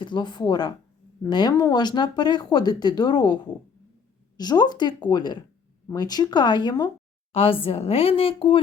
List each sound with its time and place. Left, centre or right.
0.0 s a woman's voice: centre